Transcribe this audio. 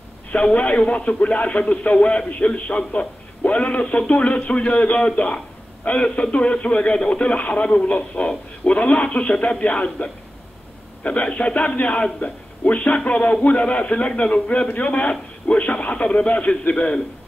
سواقي ومصر كلها عارفه انه السواق بيشيل الشنطة، وقال أنا الصندوق الأسود يا جدع، أنا الصندوق الأسود يا جدع، وطلع حرامي ونصاب، وطلعته شتمني عندك. تمام، شتمني عندك، والشكوى موجودة بقى في اللجنة الأولمبية من يومها، وهشام حطب رماها في الزبالة.